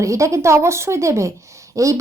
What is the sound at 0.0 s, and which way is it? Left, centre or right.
A woman's voice, right.